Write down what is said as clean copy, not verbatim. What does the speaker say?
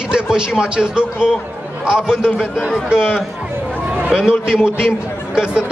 Depășim acest lucru, având în vedere că în ultimul timp căsătoria.